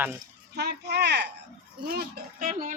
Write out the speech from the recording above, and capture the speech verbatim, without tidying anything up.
ถ้าถ้านู่นต้นนู้น.